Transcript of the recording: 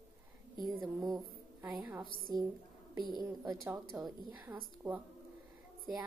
In the movie I have seen, being a doctor is hard work. There.